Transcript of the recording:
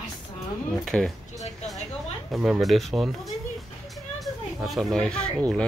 Awesome. Okay. Do you like the Lego one? I remember this one. Well, then you can have the Lego one. That's a nice. Oh,